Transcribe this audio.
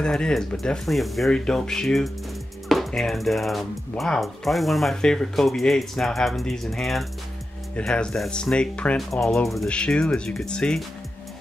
That is, but definitely a very dope shoe. And wow, probably one of my favorite Kobe 8s now having these in hand. It has that snake print all over the shoe, as you could see.